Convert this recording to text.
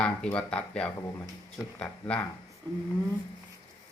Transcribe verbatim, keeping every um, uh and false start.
ล่างที่ว่าตัดแล้วครับผมชุดตัดล่าง อืม